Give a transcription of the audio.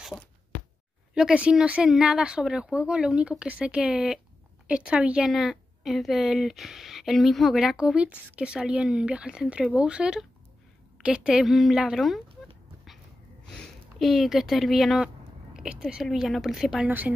Lo que sí, no sé nada sobre el juego. Lo único que sé que esta villana es del el mismo Grakovitz que salió en Viaje al Centro de Bowser. Que este es un ladrón. Y que este es el villano. Este es el villano principal, no sé.